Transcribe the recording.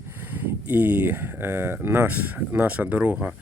І наша дорога.